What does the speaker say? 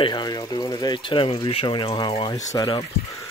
Hey, how y'all doing today? Today I'm going to be showing y'all how I set up